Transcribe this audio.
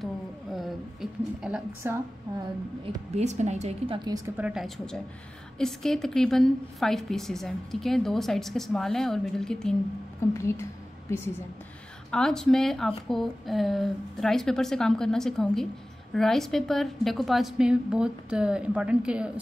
तो एक अलग सा एक बेस बनाई जाएगी ताकि इसके ऊपर अटैच हो जाए। इसके तकरीबन 5 पीसेस हैं, ठीक है। 2 साइड्स के स्मॉल हैं और मिडल के 3 कंप्लीट पीसेस हैं। आज मैं आपको राइस पेपर से काम करना सिखाऊंगी। Rice paper decoupage में बहुत इंपॉर्टेंट।